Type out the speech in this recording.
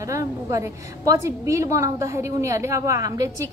उ गरे। पछि बिल बनाउँदाखेरि उनीहरूले अब हामीले चेक।